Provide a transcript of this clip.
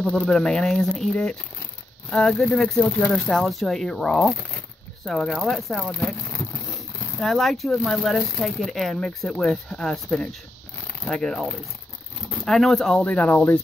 A little bit of mayonnaise and eat it. Good to mix it with your other salads too. I eat it raw. So I got all that salad mix. And I like to, with my lettuce, take it and mix it with spinach. I get it at Aldi's. I know it's Aldi, not Aldi's.